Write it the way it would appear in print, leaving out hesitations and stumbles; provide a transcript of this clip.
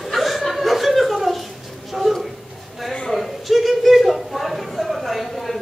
נתחיל מחדש. שלום. Chicken tikka.